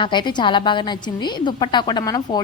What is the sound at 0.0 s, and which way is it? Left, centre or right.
A woman's voice, centre.